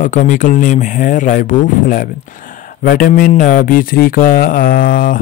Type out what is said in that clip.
Chemical name है riboflavin. Vitamin B3 का।